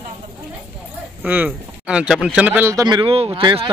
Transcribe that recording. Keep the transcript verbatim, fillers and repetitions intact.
చెప్పండి, చిన్నపిల్లలతో మీరు చేస్తారు.